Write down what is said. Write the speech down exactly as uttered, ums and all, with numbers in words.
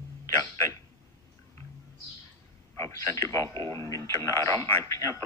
យ៉ាងតិច។ បើសិនជាបងប្អូនមានចំណាប់អារម្មណ៍អាចផ្ញើ។